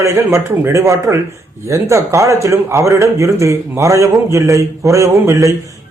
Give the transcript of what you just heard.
மற்றும் நினைவாற்றல் எந்த காலத்திலும் அவரிடம் இருந்து மறையவும் இல்லை, குறையவும் இல்லை.